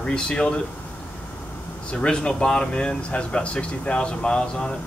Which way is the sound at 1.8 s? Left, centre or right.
Centre.